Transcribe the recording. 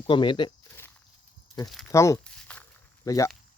กว่าเมตรเนี่ย ท่อง ระยะ